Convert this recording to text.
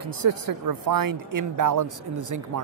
Consistent refined imbalance in the zinc market.